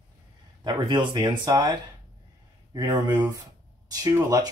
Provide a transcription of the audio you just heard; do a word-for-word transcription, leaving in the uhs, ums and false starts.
That reveals the inside. You're gonna remove two electric